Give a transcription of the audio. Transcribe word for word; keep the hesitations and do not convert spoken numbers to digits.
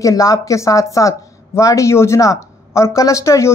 के लाभ के साथ साथ वाड़ी योजना और क्लस्टर।